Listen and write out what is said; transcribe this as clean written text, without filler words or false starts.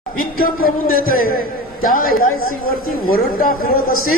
इतकं प्रभून देतोय, त्या LIC वरती वरंडा फिरवत असेल.